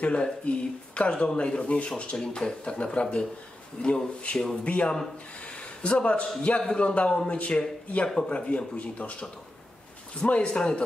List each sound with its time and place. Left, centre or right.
0.0 s speech: left
10.2 s speech: left